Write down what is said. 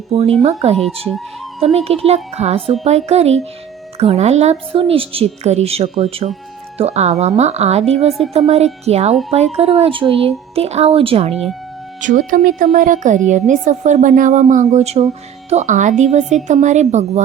પૂર્ણિમા કહે છે. તમે કેટલાક ખાસ ઉપાય કરી ઘણા લાભ સુનિશ્ચિત કરી શકો છો. તો આવામાં આ દિવસે તમારે કયા ઉપાય કરવા જોઈએ તે આવો જાણીએ. જો તમે તમારા કરિયરને સફળ બનાવવા માંગો છો, તો આ દિવસે તમારે ભગવાન